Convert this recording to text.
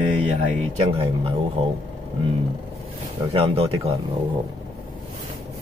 亦係真係唔係好好，嗯，有差唔多，的確係唔係好好。